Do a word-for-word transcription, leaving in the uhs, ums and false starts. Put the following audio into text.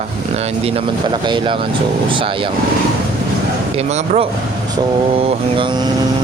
Na hindi naman pala kailangan, so sayang. Okay mga bro, so hanggang